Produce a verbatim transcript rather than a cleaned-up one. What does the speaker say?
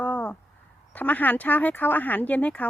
ก็ ทำอาหารเช้าให้เขาอาหารเย็นให้เขา